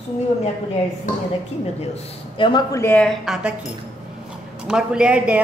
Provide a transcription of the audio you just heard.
Sumiu a minha colherzinha daqui, meu Deus. É uma colher, ah, tá aqui. Uma colher